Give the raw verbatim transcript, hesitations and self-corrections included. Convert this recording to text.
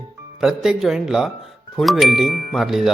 प्रत्येक जॉईंटला फुल वेल्डिंग मारली जाते.